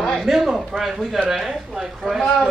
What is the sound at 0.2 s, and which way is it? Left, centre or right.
A man's voice, centre.